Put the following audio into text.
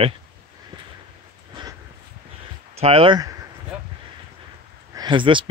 Tyler? Yep. Has this